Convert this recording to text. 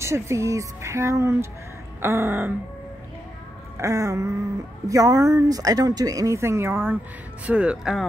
Of these pound yarns. I don't do anything yarn, so.